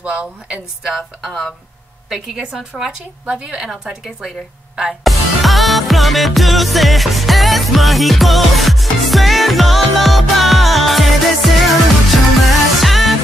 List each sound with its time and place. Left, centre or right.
0.0 s speech: right
1.2 s a woman's voice: centre
5.0 s music: centre